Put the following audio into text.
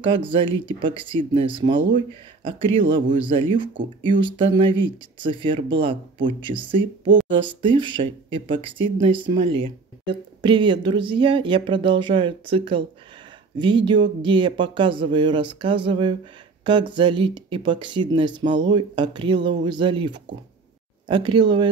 Как залить эпоксидной смолой акриловую заливку и установить циферблат под часы по застывшей эпоксидной смоле. Привет, друзья! Я продолжаю цикл видео, где я показываю и рассказываю, как залить эпоксидной смолой акриловую заливку. Акриловая